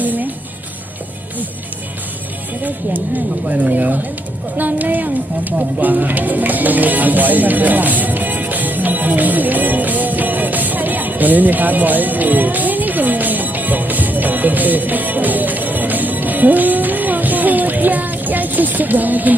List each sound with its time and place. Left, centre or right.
0.0 s music: right
3.4 s speech: right
4.5 s music: right